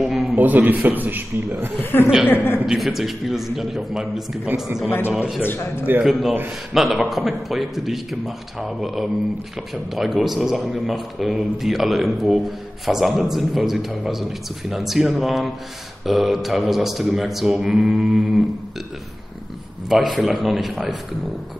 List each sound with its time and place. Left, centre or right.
0.0 s a sound: centre
0.4 s a man's voice: right
1.8 s a man's voice: left
2.6 s a man's voice: centre
5.4 s a man's voice: left
6.0 s a man's voice: centre
19.9 s a man's voice: centre